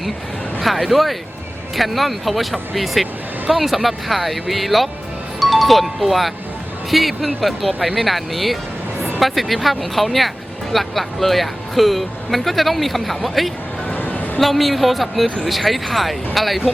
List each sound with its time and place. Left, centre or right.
0.6 s speech: centre
13.9 s music: left
14.3 s speech: centre